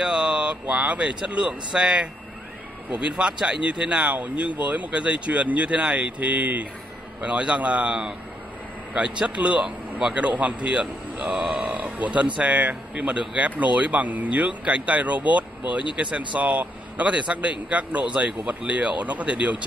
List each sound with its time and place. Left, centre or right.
0.0 s a sound: centre
0.8 s speech: centre
8.9 s speech: right
9.7 s speech: centre
10.1 s speech: right
11.4 s speech: centre
11.7 s speech: right